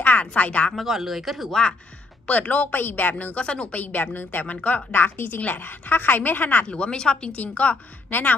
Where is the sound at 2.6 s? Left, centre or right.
Left.